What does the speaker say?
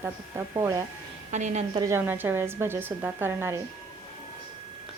आता फक्त पोळ्या आणि नंतर जेवणाच्या वेळेस भजेसुद्धा करणार आहे.